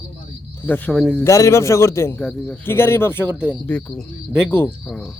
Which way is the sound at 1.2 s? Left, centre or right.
Left.